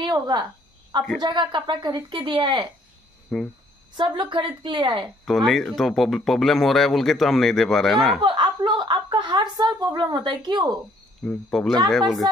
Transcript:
नहीं होगा। आप पूजा का कपड़ा खरीद के दिया है, सब लोग खरीद के लिया है। तो नहीं, तो प्रॉब्लम हो रहा है बोल के तो हम नहीं दे पा रहे हैं ना। आप लोग, आपका हर साल प्रॉब्लम होता है, क्यों? प्रॉब्लम है बोल के।